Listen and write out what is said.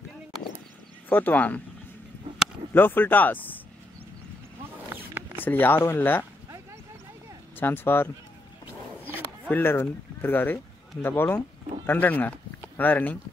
Fourth one low full toss. சரி, யாரும் இல்லை. Chance for fielder வந்து இருக்காரு. இந்த பாலும் 2 ரன்ங்க. நல்லா ரன்னிங்.